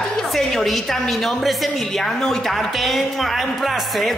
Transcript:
Señorita, mi nombre es Emiliano Itarte. Un placer.